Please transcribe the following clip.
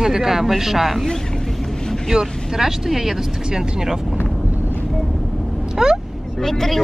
Такая большая. Юр, ты рад, что я еду с такси на тренировку? А?